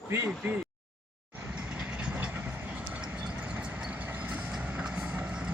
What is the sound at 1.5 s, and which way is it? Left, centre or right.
Train, centre.